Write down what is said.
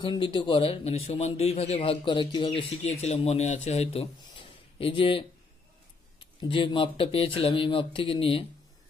খণ্ডিত করা মানে সমান দুই ভাগে ভাগ করা কিভাবে শিখিয়েছিলাম মনে আছে হয়তো। এই যে মাপটা পেয়েছিলাম এই মাপ থেকে নিয়ে।